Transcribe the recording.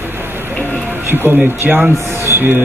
Și comercianți și